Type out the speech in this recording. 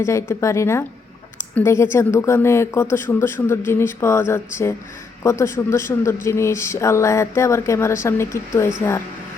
যাইতে পারি না। দেখেছেন দোকানে কত সুন্দর সুন্দর জিনিস পাওয়া যাচ্ছে, কত সুন্দর সুন্দর জিনিস। আল্লাহ হাতে আবার ক্যামেরার সামনে কিত্তু আইছে আর।